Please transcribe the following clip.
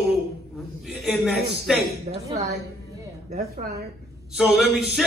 In that state. That's right. Yeah. That's right. So let me share.